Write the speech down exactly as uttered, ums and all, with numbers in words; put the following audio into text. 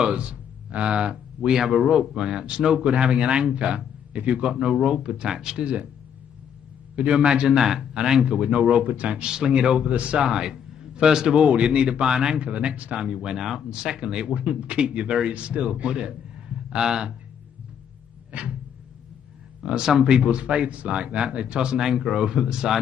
Uh, we have a rope going out. It's no good having an anchor if you've got no rope attached, is it? Could you imagine that? An anchor with no rope attached, sling it over the side. First of all, you'd need to buy an anchor the next time you went out, and secondly, it wouldn't keep you very still, would it? Uh, well, some people's faith's like that. They toss an anchor over the side.